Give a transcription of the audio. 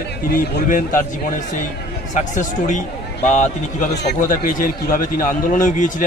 তিনি বলবেন তার জীবনের সেই সাকসেস স্টোরি বা তিনি কিভাবে সফলতা পেয়েছেন, কিভাবে তিনি আন্দোলনেও গিয়েছিলেন।